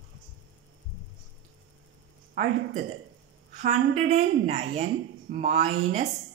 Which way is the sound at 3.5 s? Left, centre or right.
Right.